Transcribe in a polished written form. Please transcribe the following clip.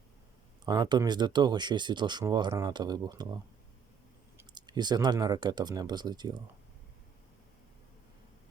А натомість до того ще й світлошумова граната вибухнула. І сигнальна ракета в небо злетіла.